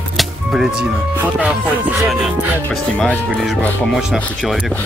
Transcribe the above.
Блядина. Фотоохотник, Саня. Поснимать бы, лишь бы помочь нахуй человеку.